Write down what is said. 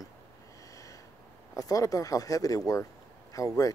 I thought about how heavy they were, how wrecked.